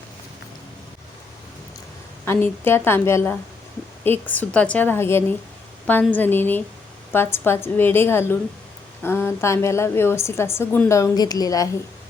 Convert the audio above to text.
आणि त्या तांब्याला एक सुताच्या धाग्याने पांजणीने 5-5 वेढे घालून तांब्याला व्यवस्थित असं गुंडाळून घेतलेलं आहे.